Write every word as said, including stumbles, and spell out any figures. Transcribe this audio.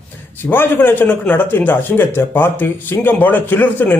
சிவாஜி கணேசனுக்கு நடத்த இந்த அசிங்கத்தை பார்த்து சிங்கம் போல சிலிர்த்து.